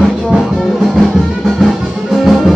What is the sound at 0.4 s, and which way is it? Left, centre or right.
Music, centre.